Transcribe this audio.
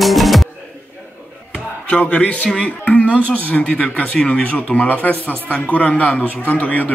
Ciao carissimi, non so se sentite il casino di sotto, ma la festa sta ancora andando, soltanto che io devo